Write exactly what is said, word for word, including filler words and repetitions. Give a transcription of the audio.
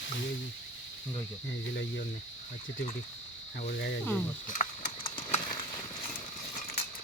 இங்கே வைக்க. இதில் ஐயோ ஒன்று வச்சுட்டு இப்படி நான் ஒரு காய். ஓகே.